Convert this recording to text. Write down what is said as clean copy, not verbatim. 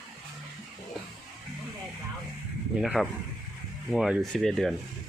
นี่นะครับ งัวอายุ11 เดือน